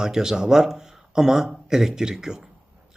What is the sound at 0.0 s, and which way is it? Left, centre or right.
A man's voice, centre.